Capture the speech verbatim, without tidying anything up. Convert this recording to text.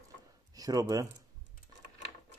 Śruby.